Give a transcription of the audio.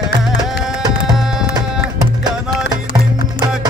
يا ناري منك.